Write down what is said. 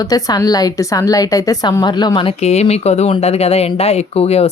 Sunlight అయితే సమ్మర్లో మనకి ఏమీ కొదువు ఉండదు కదా, ఎండ ఎక్కువగా.